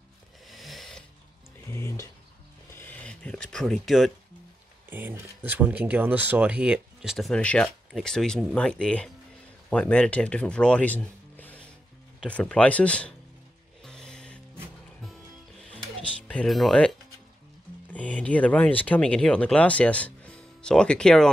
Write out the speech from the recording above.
And it looks pretty good. And this one can go on this side here just to finish up next to his mate there. Won't matter to have different varieties in different places. Just pat it in like that. And yeah, the rain is coming in here on the glass house. So I could carry on.